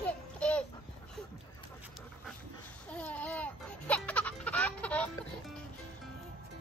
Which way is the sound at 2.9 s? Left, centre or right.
Centre.